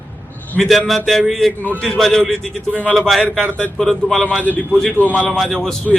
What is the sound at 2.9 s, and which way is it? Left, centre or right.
Speech, centre.